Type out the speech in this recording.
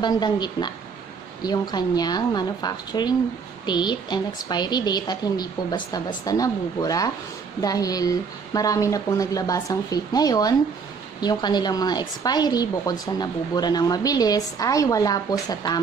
Bandang gitna yung kanyang manufacturing date and expiry date at hindi po basta-basta nabubura dahil marami na pong naglabasang fake ngayon. Yung kanilang mga expiry, bukod sa nabubura ng mabilis, ay wala po sa tamang